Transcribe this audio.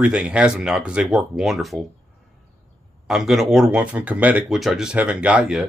Everything has them now because they work wonderful. I'm going to order one from Cometic, which I just haven't got yet.